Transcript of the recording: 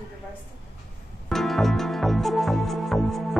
The rest.